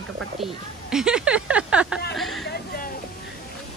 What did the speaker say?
กับปาร์ตี้